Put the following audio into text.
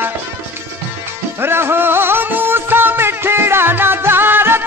رهو مون سان مٺڙا نه ڌار.